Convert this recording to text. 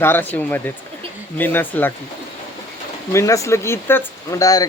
धाराशिवमध्येच. मी नसलो की इथंच डायरेक्ट.